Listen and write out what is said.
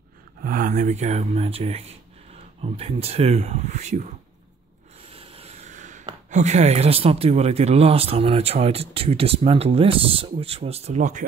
And there we go, magic. On pin 2. Phew. Okay, let's not do what I did last time when I tried to dismantle this, which was to lock it